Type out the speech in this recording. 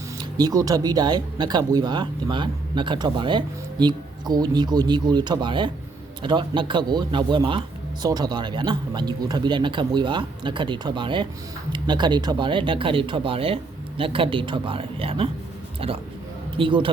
ညီကိုထွက်ပြီးတိုင်းနက္ခတ်မွေးပါ။ဒီမှာနက္ခတ်ထွက်ပါတယ်ညီကိုညီကိုညီကိုတွေထွက်ပါတယ်အဲ့တော့နက္ခတ်ကိုနောက်ပွဲမှာစောထွက်သွားတယ်ဗျာနော်ဒီမှာညီကိုထွက်ပြီးတိုင်းနက္ခတ်မွေးပါ။နက္ခတ်တွေထွက်ပါတယ်နက္ခတ်တွေထွက်ပါတယ်နက္ခတ်တွေထွက်ပါတယ်နက္ခတ်တွေထွက်ပါတယ်ဗျာနော်အဲ့တော့ညီကိုထွက်။